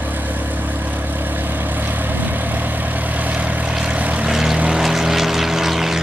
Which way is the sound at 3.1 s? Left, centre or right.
Right.